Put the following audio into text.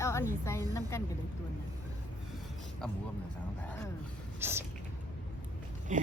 เอาอันนี้ใส่นำกันก็ได้ตัวนะ เอาหมูกับเนื้อใส่ลงไป เออ